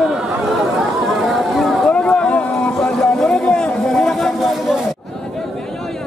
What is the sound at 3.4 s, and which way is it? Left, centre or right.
Chatter, centre.